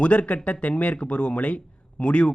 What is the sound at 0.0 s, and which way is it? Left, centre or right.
Speech, left.